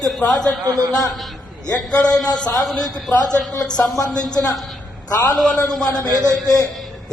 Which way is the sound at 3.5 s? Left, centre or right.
Left.